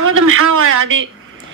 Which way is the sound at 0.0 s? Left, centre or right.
Right.